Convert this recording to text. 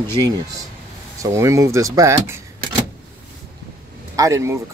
Genius. So when we move this back, I didn't move it.